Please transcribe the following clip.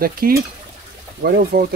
Aqui. Agora eu volto.